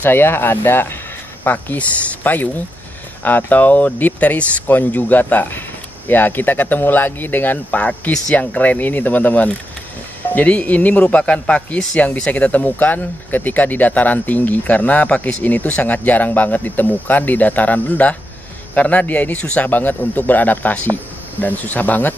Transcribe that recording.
Saya ada pakis payung atau Dipteris conjugata. Ya, kita ketemu lagi dengan pakis yang keren ini teman-teman. Jadi ini merupakan pakis yang bisa kita temukan ketika di dataran tinggi, karena pakis ini tuh sangat jarang banget ditemukan di dataran rendah, karena dia ini susah banget untuk beradaptasi dan susah banget.